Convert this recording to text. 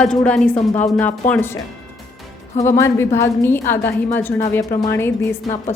વાવાઝોડાની સંભાવના પણ છે. હવામાન વિભાગની આગાહીમાં જણાવ્યા પ્રમાણે દેશના